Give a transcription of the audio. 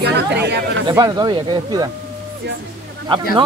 Yo no creía, pero ¿Le falta todavía que despida? Ah, no.